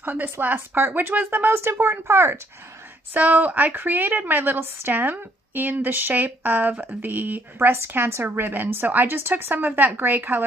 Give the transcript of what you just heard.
On this last part, which was the most important part. So I created my little stem in the shape of the breast cancer ribbon. So I just took some of that gray color.